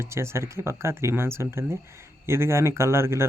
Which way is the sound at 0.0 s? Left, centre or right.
Right.